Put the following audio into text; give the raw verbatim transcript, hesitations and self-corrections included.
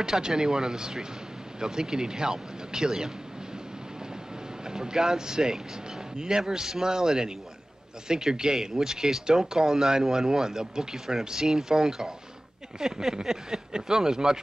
Touch anyone on the street. They'll think you need help and they'll kill you. And for God's sakes, never smile at anyone. They'll think you're gay, in which case don't call nine one one. They'll book you for an obscene phone call. The film is much